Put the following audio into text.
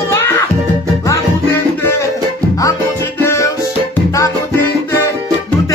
Lá no Dendê, a mão de Deus tá no Dendê, no.